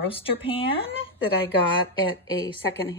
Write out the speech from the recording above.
Roaster pan that I got at a second.